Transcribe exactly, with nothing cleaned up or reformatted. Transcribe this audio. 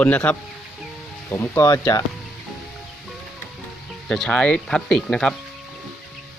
นะครับ ผมก็จะ จะใช้พลาสติกนะครับ